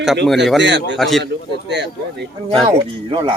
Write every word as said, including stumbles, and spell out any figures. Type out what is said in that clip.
ครับมื้อนี้วันอาทิตย์ มันเงาดีเนาะล่ะ.